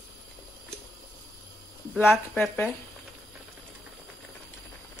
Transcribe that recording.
Black pepper.